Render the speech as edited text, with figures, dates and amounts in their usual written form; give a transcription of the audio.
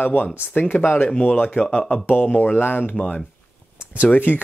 Once. Think about it more like a bomb or a landmine. So if you